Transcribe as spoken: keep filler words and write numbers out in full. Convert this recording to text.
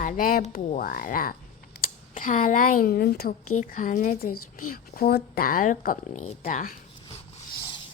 말해보아라. 살아있는 토끼 간을 드시면 곧 나을 겁니다.